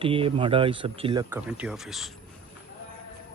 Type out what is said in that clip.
TA Madayi sub Jilla committee office.